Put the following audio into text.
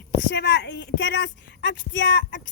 Trzeba, teraz akcja.